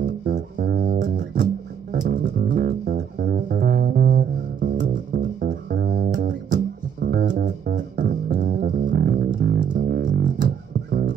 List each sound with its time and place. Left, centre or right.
0.0 s music: right